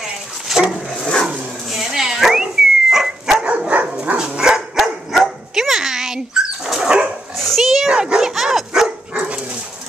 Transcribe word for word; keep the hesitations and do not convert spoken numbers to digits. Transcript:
Come on. Sierra, get up.